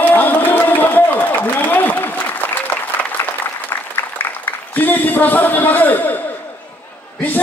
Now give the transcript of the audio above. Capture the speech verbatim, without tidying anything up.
Chini Tiprasarokni bagwi.